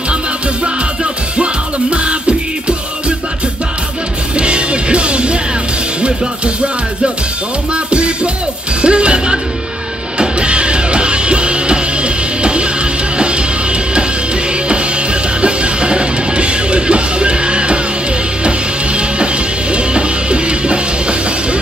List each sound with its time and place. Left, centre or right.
1.4 s music: right
4.4 s music: right
7.7 s music: right
15.4 s music: right
19.7 s music: right